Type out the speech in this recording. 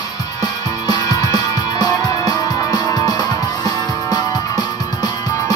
(no speech)